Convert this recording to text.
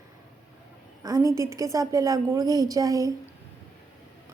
आणि तितकेच आपल्याला गूळ घ्यायचे आहे.